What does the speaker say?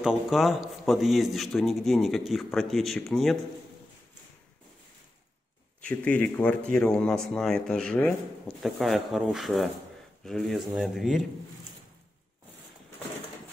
Потолка в подъезде, что нигде никаких протечек нет. 4 квартиры у нас на этаже. Вот такая хорошая железная дверь.